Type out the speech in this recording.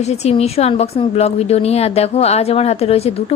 এসেছি Meesho unboxing blog video নিয়ে। আর দেখো, আজ আমার হাতে রয়েছে দুটো।